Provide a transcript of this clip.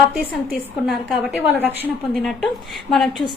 Baptism తీసుకున్నారు కాబట్టి వాళ్ళు రక్షణ పొందినట్టు మనం చూస్తాం.